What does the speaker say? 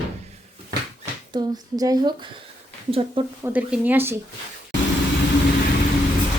তো যাই হোক, ঝটপট ওদেরকে নিয়ে আসি।